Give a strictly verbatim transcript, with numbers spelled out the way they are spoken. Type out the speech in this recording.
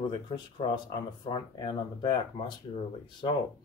With a crisscross on the front and on the back muscularly. So.